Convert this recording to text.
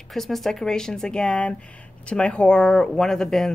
Christmas decorations again. To my horror, one of the bins